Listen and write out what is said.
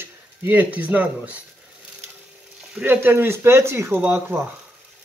Je ti znanost. Prijatelju, ispeci ih ovakva.